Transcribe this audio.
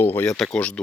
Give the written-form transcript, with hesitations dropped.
Я також думаю.